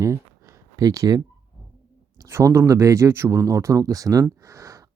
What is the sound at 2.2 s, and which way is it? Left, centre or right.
Speech, right.